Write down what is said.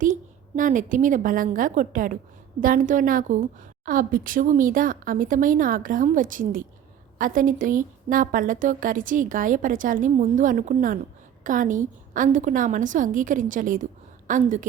నా నెత్తి మీద బలంగా కొట్టాడు. దానితో నాకు ఆ భిక్షువు మీద అమితమైన ఆగ్రహం వచ్చింది. అతనిని నా పళ్ళతో కరిచి గాయపరచాలని ముందు అనుకున్నాను. కానీ అందుకు నా మనసు అంగీకరించలేదు. అందుకే.